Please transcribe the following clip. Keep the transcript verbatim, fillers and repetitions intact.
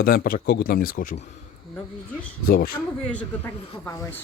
Dałem, patrz, jak kogut na mnie skoczył. No widzisz? Zobacz. A mówię, że go tak wychowałeś.